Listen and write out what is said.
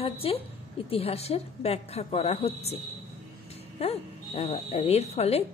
সাহায্যে ইতিহাসের ব্যাখ্যা করা হচ্ছে। হ্যাঁ, এর ফলে।